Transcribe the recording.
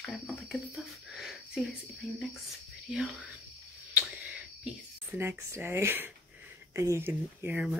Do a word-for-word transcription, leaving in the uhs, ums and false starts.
Subscribe, all the good stuff. See you guys in my next video. Peace. It's the next day, and you can hear my